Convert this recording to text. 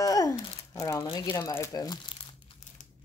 Hold on, let me get them open.